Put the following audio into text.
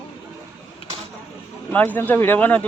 माझी तुमचा व्हिडिओ बनवते.